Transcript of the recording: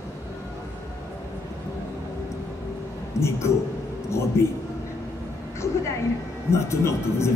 Nico, Robin. Crocodile. Maintenant que vous avez